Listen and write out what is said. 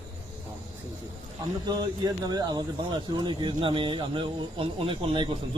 আমরা তো ইয়ের নামে, আমাদের বাংলাদেশের অনেকের নামে আমরা অনেক অন্যায় করছেন।